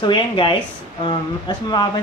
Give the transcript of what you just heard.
So yan guys, as mapapansin